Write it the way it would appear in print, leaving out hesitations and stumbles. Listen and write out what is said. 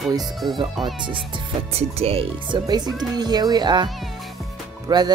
Voiceover artist for today. So basically, here we are, brother.